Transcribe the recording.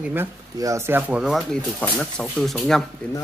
cm. Thì xe phù hợp cho bác đi từ khoảng 1m64 65 đến.